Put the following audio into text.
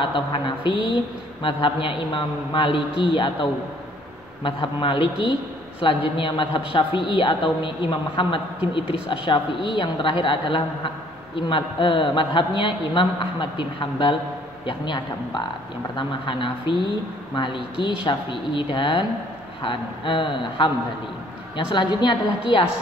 Atau Hanafi, madhabnya Imam Maliki atau madhab Maliki, selanjutnya madhab Syafi'i atau Imam Muhammad bin Idris Asy-Syafi'i, yang terakhir adalah madhabnya Imam Ahmad bin Hambal, yakni ada empat. Yang pertama Hanafi, Maliki, Syafi'i, dan Hambali. Yang selanjutnya adalah kias.